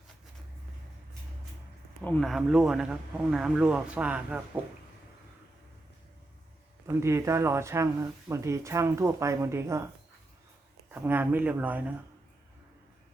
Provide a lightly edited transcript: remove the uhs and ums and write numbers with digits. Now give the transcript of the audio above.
ห้องน้ำรั่วนะครับ ห้องน้ำรั่วฝ้าก็ปุก บางทีถ้ารอช่างนะบางทีช่างทั่วไปบางทีก็ ทำงานไม่เรียบร้อยนะ